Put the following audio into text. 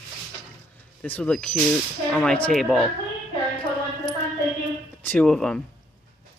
This would look cute on my table. Two of them.